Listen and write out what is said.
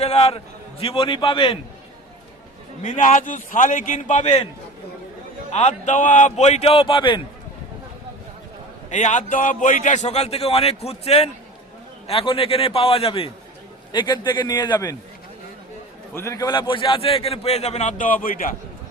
জীবনী পাবেন, মিনহাজুস সালেকিন পাবেন, আদ-দাওয়া বইটাও পাবেন। এই আদ-দাওয়া বইটা সকাল থেকে অনেক খুঁজছেন, এখন এখানে পাওয়া যাবে, এখান থেকে নিয়ে যাবেন। হুজুর কেবলা বসে আছে, এখানে পেয়ে যাবেন আদ-দাওয়া বইটা।